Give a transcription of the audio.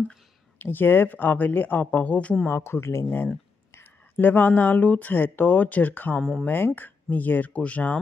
և ավելի ապահով ու մաքուր լինեն։ Լվանալուց հետո ջրքամում ենք մի 2 ժամ։